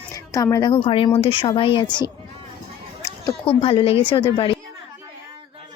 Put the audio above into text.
তো আমরা দেখো ঘরের মধ্যে সবাই আছি। তো খুব ভালো লেগেছে ওদের বাড়ি।